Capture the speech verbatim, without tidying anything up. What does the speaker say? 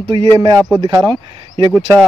तो ये मैं आपको दिखा रहा हूँ, ये गुच्छा।